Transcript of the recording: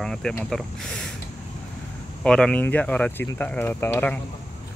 Banget ya motor. Orang ninja, orang cinta kalau kata orang.